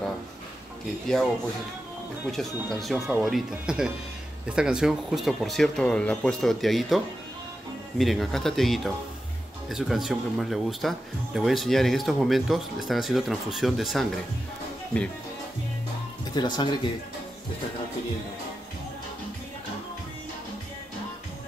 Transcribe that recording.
Que Tiago pues escuche su canción favorita. Esta canción justo, por cierto, la ha puesto Tiaguito. Miren, acá está Tiaguito. Es su canción que más le gusta. Les voy a enseñar en estos momentos, le están haciendo transfusión de sangre. Miren, esta es la sangre que le están transfiriendo. Acá.